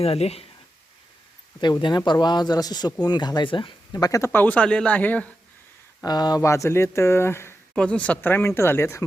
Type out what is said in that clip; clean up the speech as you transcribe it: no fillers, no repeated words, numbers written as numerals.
झाली. आता उद्या नाही परवा जरासं सुकवून घालायचं. बाकी आता पाऊस आलेला आहे. वाजलेत, वाजून 17 मिनटं झालेत.